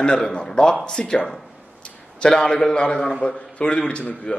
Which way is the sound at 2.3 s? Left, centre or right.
Centre.